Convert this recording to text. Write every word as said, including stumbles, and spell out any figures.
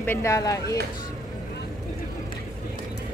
Bendara Each.